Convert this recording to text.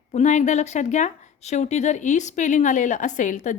पुन्हा एकदा लक्षात घ्या, शेवटी जर ई स्पेलिंग आलेलं असेल तर.